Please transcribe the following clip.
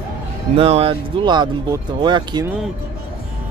Não, é do lado no botão. Ou é aqui, não.